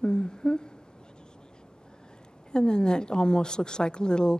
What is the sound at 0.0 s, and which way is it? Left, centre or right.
Humming, left.